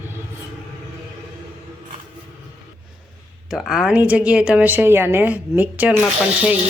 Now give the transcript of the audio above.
તો આની જગ્યાએ તમે છે આને મિક્સરમાં પણ છે.